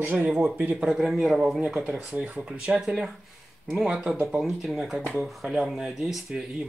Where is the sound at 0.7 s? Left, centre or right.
Centre.